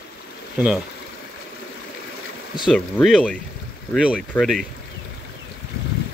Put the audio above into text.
This is a really, really pretty.